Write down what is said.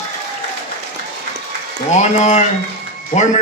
To honor former